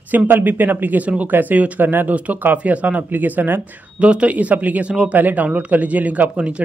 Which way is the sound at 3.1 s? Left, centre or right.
Right.